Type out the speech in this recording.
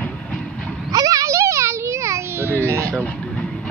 अरे आली आली आली. अरे संपली.